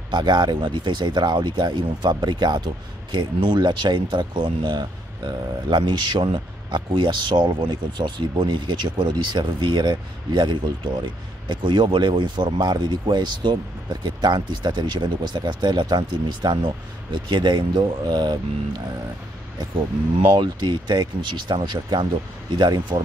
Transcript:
Pagare una difesa idraulica in un fabbricato che nulla c'entra con la mission a cui assolvono i consorzi di bonifica, cioè quello di servire gli agricoltori. Ecco, io volevo informarvi di questo perché tanti state ricevendo questa cartella, tanti mi stanno chiedendo, ecco, molti tecnici stanno cercando di dare informazioni.